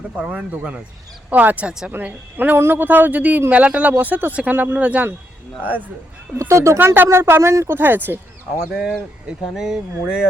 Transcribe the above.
Permanent দোকান আছে। ও আচ্ছা আচ্ছা, মানে মানে অন্য কোথাও যদি মেলা টেলা বসে তো সেখানে আপনারা যান? আর তো দোকানটা আপনার পার্মানেন্ট কোথায় আছে? আমাদের এখানে মোড়ে।